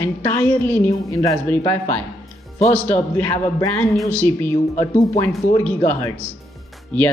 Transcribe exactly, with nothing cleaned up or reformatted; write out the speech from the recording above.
entirely new in Raspberry Pi five. First up, we have a brand new C P U, a two point four gigahertz. Yes,